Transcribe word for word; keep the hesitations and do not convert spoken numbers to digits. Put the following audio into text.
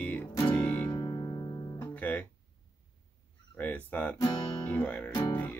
D. Okay? Right, it's not E minor to D.